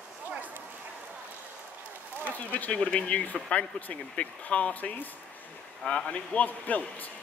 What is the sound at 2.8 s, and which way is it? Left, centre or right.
Speech, left.